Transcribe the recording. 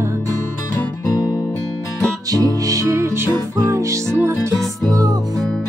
Чище, чем фальшь сладких снов.